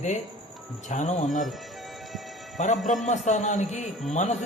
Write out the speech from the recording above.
ధ్యానం అన్నారు. పరబ్రహ్మస్థానానికి మనసు.